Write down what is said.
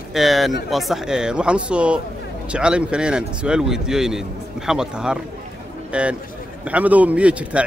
Waa sax. Waxaan usoo jecel iminkana inaan su-aal weydiiyo inin Maxamed Tahar. Maxamedow, miyay jirtaa?